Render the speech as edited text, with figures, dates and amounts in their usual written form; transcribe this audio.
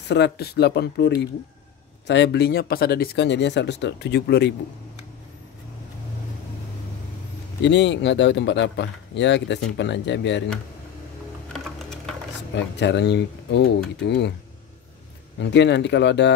180.000. Saya belinya pas ada diskon jadinya 170.000. Ini nggak tahu tempat apa. Ya kita simpan aja, biarin. Supaya cara nyimpen. Oh gitu. Mungkin nanti kalau ada